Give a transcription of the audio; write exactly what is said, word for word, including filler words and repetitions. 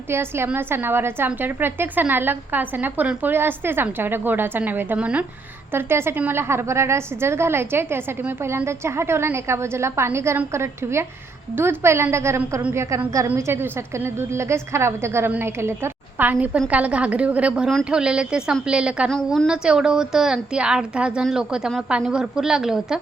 ते असल्यामुळे सणावाराचं आमच्याकडे प्रत्येक सणाला का असेना पुरणपोळी असतेच आमच्याकडे गोडाचा नैवेद्य म्हणून. तर त्यासाठी मला हरभरा डाळ शिजत घालायची आहे. त्यासाठी मी पहिल्यांदा चहा ठेवला आणि एका बाजूला पाणी गरम करत ठेवूया. दूध पहिल्यांदा गरम करून घ्या, कारण गरमीच्या दिवसात कधी दूध लगेच खराब होते गरम नाही केले तर. पाणी पण काल घागरी वगैरे भरून ठेवलेले ते संपलेले, कारण ऊनच एवढं होतं आणि ती आठ दहा जण लोकं, त्यामुळे पाणी भरपूर लागलं होतं.